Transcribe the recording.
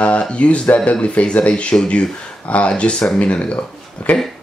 use that ugly face that I showed you just a minute ago, okay?